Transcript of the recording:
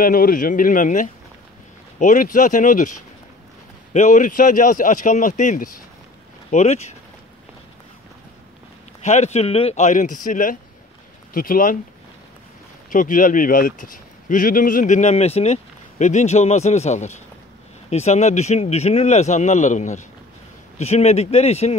Ben orucum bilmem ne. Oruç zaten odur. Ve oruç sadece aç kalmak değildir. Oruç her türlü ayrıntısıyla tutulan çok güzel bir ibadettir. Vücudumuzun dinlenmesini ve dinç olmasını sağlar. İnsanlar düşünürlerse anlarlar bunları. Düşünmedikleri için.